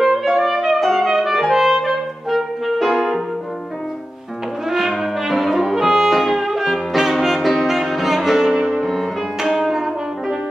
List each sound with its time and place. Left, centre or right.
0.0 s music: centre
0.7 s music: centre
4.6 s brass instrument: centre
6.9 s music: centre